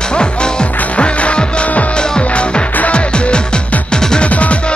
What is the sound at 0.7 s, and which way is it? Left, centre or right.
Music, left.